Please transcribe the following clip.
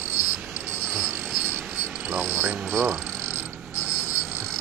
Long ring bro.